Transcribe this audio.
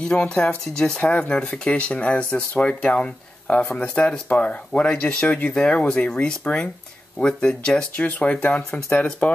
You don't have to just have notification as the swipe down from the status bar. What I just showed you there was a respring with the gesture swipe down from status bar.